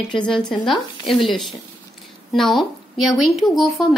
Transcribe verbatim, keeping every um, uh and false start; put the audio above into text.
It results in the evolution. Now we are going to go for